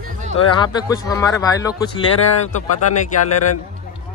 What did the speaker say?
तो यहाँ पे कुछ हमारे भाई लोग कुछ ले रहे हैं, तो पता नहीं क्या ले रहे हैं।